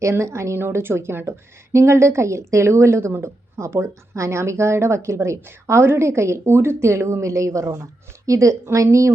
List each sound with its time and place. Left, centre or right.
0.0 s a woman's voice: right